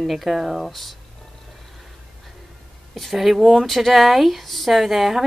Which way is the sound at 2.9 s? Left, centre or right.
Centre.